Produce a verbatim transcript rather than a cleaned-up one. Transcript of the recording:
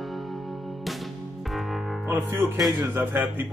On a few occasions, I've had people